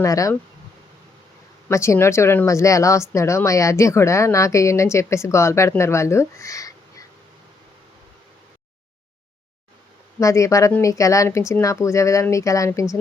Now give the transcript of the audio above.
మా చిన్నోడు చూడండి మధ్యలో ఎలా వస్తున్నాడో, మా యాద్య కూడా నాకు వేయండి అని చెప్పేసి గోల పెడుతున్నారు వాళ్ళు. నా దీపారాధన మీకు ఎలా అనిపించింది? నా పూజా విధానం మీకు ఎలా అనిపించింది?